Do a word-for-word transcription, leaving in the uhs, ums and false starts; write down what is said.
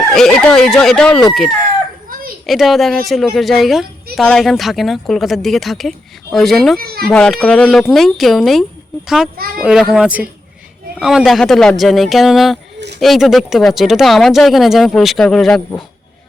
এটা এটাও লোকের, এটাও দেখা যাচ্ছে লোকের জায়গা। তারা এখানে থাকে না, কলকাতার দিকে থাকে, ওই জন্য ভরাট করারও লোক নেই, কেউ নেই, থাক ওই রকম আছে। আমার দেখাতে লজ্জা নেই, কেননা এই তো দেখতে পাচ্ছ, এটা তো আমার জায়গা না যে আমি পরিষ্কার করে রাখবো।